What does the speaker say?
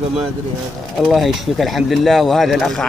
ما أدري هذا. الله يشفيك الحمد لله. وهذا الأخ.